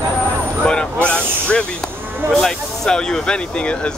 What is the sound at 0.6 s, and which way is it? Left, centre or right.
Speech, centre.